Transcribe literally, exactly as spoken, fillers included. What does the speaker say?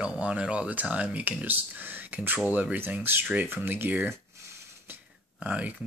Don't want it all the time, you can just control everything straight from the gear. Uh, you can